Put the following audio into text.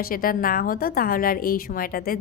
সেটা না হতো তাহলে আর এই সময়টাতে।